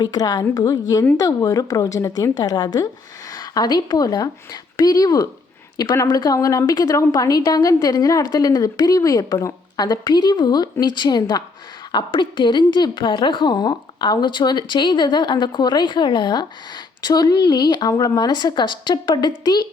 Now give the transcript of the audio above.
காண்பிக்கிற அன்பு எந்த ஒரு பிரயோஜனத்தையும் தராது. அதே போல் பிரிவு, இப்போ நம்மளுக்கு அவங்க நம்பிக்கை துரோகம் பண்ணிட்டாங்கன்னு தெரிஞ்சுன்னா அடுத்தது என்னது? பிரிவு ஏற்படும். அந்த பிரிவு நிச்சயம்தான். அப்படி தெரிஞ்ச பிறகும் அவங்க செய்ததை அந்த குறைகளை சொல்லி அவங்கள மனசை கஷ்டப்படுத்தி.